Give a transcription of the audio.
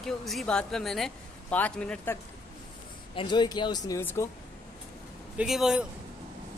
कि उसी बात पे मैंने 5 मिनट तक एंजॉय किया उस न्यूज़ को, क्योंकि वो।